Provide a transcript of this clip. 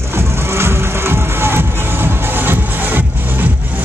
(no speech)